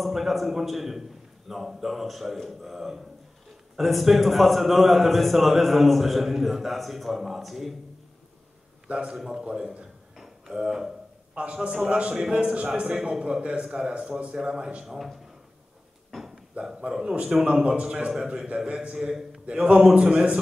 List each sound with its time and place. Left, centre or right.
0.0 s a man's voice: centre
8.8 s a man's voice: right
9.1 s a man's voice: centre
9.4 s a man's voice: centre
10.1 s a sound: centre
11.3 s a man's voice: right; by 15.1 s centre
16.5 s a man's voice: centre
18.9 s a man's voice: centre
19.4 s a man's voice: centre